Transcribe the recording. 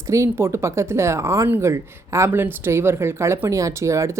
Screen போட்டு பக்கத்தில் ஆண்கள், ஆம்புலன்ஸ் டிரைவர்கள், களப்பணியாற்றிய அடுத்து.